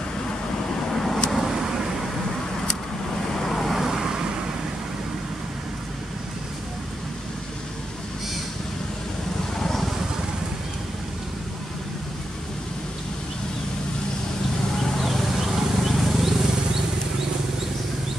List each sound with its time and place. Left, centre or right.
0.8 s vehicle: centre
1.3 s vehicle: centre
3.3 s vehicle: centre
3.8 s vehicle: centre
9.6 s a sound: centre
14.8 s wild animals: centre